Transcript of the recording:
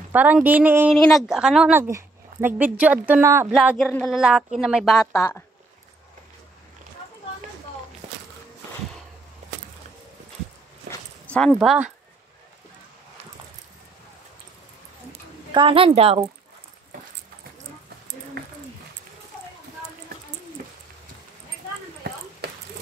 Parang di ni nag-video adto na vlogger na lalaki na may bata. Saan ba? Kanan daw.